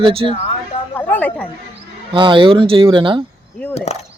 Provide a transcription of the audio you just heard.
తెచ్చి? 10 రోజులు అవుతుంది. ఏ ఊరు నుంచి? ఈ ఊరేనా? ఈ ఊరే.